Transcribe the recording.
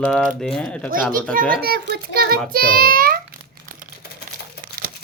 দিয়ে এটাকে আলুটাকে ফুচকা হচ্ছে। মাখতে হবে।